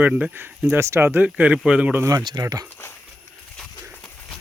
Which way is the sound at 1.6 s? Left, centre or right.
Right.